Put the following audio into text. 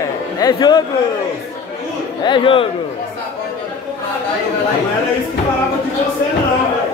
É jogo! É jogo! Não era isso que falava de você, não.